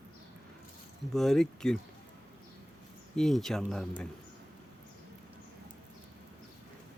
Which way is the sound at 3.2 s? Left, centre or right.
Centre.